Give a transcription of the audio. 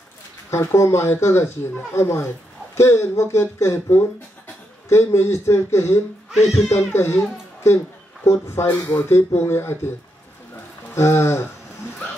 Khat koma hi kaga che le, ama hi, kei advocate kahi pon, kei magistrate kahin, kei thutan kahin, kei court file bol thei ponge ati.